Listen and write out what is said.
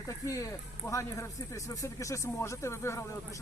Такі погані гравці, тобто ви все-таки щось можете, ви виграли одну.